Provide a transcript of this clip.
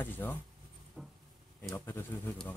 지죠. 네, 옆에도 슬슬 돌아가.